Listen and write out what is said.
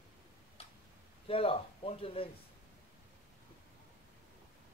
Teller, unten links.